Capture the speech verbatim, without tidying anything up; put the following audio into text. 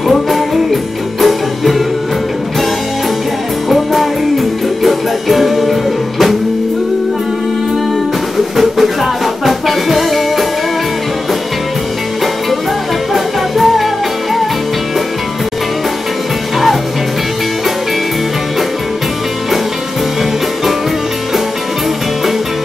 来ない来ない。